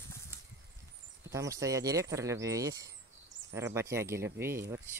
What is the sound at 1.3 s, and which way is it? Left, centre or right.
Speech, centre.